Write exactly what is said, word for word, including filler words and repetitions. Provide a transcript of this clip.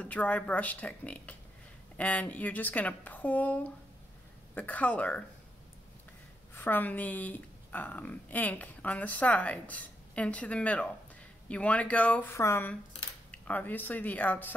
The dry brush technique. And you're just gonna pull the color from the um, ink on the sides into the middle. You wanna go from obviously the outside.